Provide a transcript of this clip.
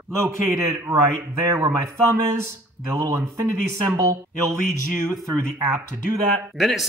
located right there where my thumb is, the little infinity symbol. It'll lead you through the app to do that. Then it